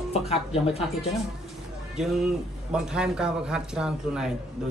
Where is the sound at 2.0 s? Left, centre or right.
Centre.